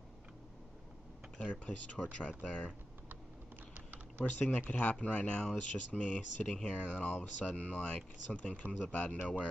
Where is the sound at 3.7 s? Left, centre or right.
Right.